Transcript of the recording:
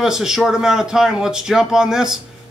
Us a short amount of time. Let's jump on this.